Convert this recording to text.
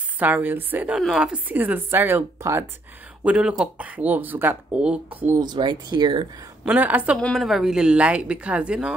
Sorrel. So you don't know how to season the sorrel pot with the little cloves. We got old cloves right here. When I something I never really like because, you know,